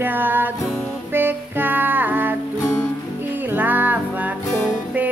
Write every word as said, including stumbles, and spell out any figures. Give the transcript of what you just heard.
Do pecado e lava com